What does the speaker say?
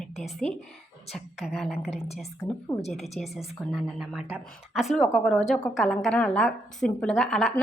పెట్టేసి చక్కగా అలంకరించేసుకుని పూజ అయితే చేసేసుకున్నాను అన్నమాట. అసలు ఒక్కొక్క రోజు ఒక్కొక్క అలంకరణ అలా సింపుల్గా అలా.